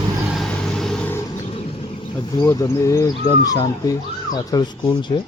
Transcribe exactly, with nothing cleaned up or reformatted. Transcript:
જુઓ તમે, એકદમ શાંતિ. પાછળ સ્કૂલ છે.